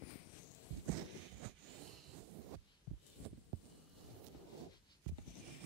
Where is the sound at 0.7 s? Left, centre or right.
Right.